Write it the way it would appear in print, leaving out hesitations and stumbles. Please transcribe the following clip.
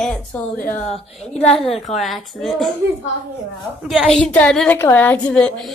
Canceled. He died in a car accident. What are you talking about? Yeah, he died in a car accident.